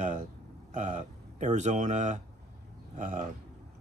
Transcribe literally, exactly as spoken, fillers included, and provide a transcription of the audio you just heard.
Uh, uh, Arizona, uh,